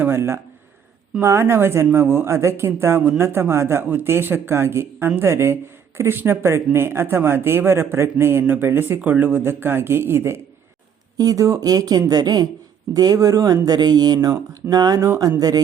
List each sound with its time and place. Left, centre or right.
0.0 s a sound: right
1.2 s speech: right
3.0 s speech: right
3.2 s speech: right
11.2 s speech: right
13.7 s speech: right